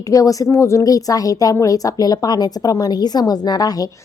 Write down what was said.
व्यवस्थित मोजून घ्यायचं आहे, त्यामुळेच आपल्याला पाण्याचं प्रमाणही समजणार आहे.